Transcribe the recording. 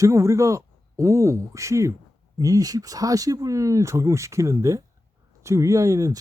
지금 우리가 5, 10, 20, 40을 적용시키는데 지금 이 아이는